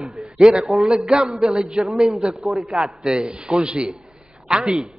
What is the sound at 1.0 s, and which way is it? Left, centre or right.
Speech, centre.